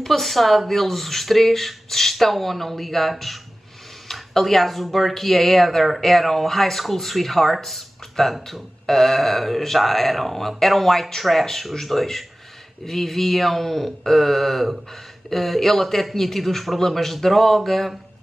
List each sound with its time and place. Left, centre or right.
0.0 s speech: centre